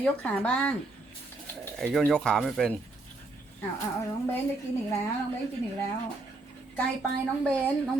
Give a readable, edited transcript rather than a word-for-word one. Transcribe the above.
ยกขาบ้าง ไอ้ย่นยกขาไม่เป็น เอาน้องเบนจะกินอีกแล้ว น้องเบนกินอีกแล้ว ไกลไปน้องเบนน้อง